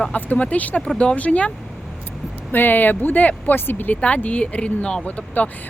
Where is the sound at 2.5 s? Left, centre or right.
Left.